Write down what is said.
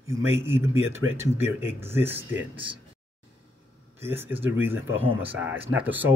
You may even be a threat to their existence. This is the reason for homicides, not the sole